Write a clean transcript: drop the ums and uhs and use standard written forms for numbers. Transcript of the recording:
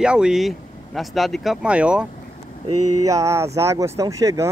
Piauí, na cidade de Campo Maior, e as águas estão chegando.